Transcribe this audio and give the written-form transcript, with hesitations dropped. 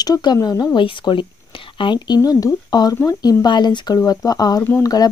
ಗಮನವನ್ನು ವಹಿಸ್ಕೊಳ್ಳಿ. ಆ್ಯಂಡ್ ಇನ್ನೊಂದು ಹಾರ್ಮೋನ್ ಇಂಬ್ಯಾಲೆನ್ಸ್ಗಳು ಅಥವಾ ಹಾರ್ಮೋನ್ಗಳ